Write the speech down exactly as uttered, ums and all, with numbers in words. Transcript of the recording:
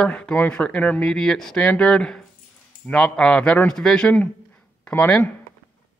Going for intermediate standard, not, uh, Veterans Division. Come on in.